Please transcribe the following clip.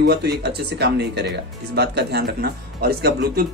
हुआ तो ये अच्छे से काम नहीं करेगा, इस बात का ध्यान रखना। और इसका ब्लूटूथ